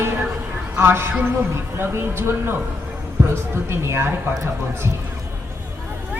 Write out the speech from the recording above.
আসন্ন বিপ্লবের জন্য প্রস্তুতি নেয়ার কথা বলছে।